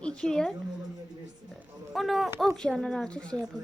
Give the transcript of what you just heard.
2 yer. Onu okuyanlar artık şey yapabilir.